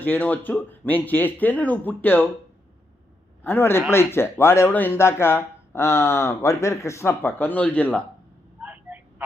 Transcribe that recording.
చేయడం వచ్చు, మేము చేస్తేనే నువ్వు పుట్టావు అని వాడు రిప్లై ఇచ్చా. వాడెవడో ఇందాక వాడి పేరు కృష్ణప్ప, కర్నూలు జిల్లా.